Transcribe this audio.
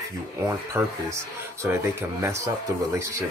You on purpose so that they can mess up the relationship.